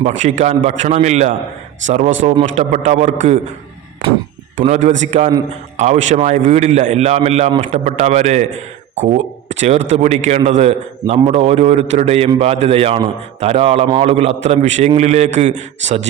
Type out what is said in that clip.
ഭക്ഷിക്കാൻ ഭക്ഷണമില്ല, സർവസ്വവും നഷ്ടപ്പെട്ടവർക്ക് പുനരധിവസിക്കാൻ ആവശ്യമായ വീടില്ല. എല്ലാമെല്ലാം നഷ്ടപ്പെട്ടവരെ ചേർത്ത് പിടിക്കേണ്ടത് നമ്മുടെ ഓരോരുത്തരുടെയും ബാധ്യതയാണ്. ധാരാളം ആളുകൾ അത്തരം വിഷയങ്ങളിലേക്ക്.